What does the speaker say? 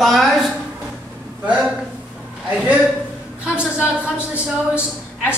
طيب أجب. 5 زائد 5 يساوي 10.